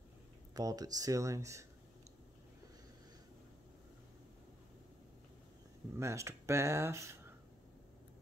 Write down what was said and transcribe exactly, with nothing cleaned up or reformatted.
Vaulted ceilings. Master bath.